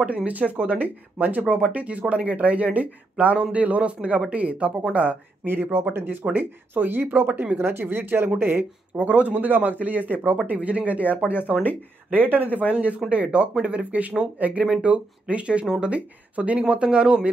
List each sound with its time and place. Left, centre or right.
0.3 s speech: right
5.5 s speech: right
8.9 s speech: right
12.1 s speech: right; by 17.3 s centre